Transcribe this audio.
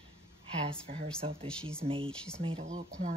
has for herself that she's made. She's made a little corner.